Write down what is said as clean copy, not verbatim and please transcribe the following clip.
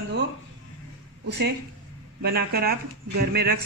हो उसे बनाकर आप घर में रख।